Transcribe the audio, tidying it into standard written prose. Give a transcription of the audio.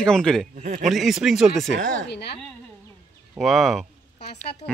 কেমন করে মনে স্প্রিং চলতেছে। ওয়াও।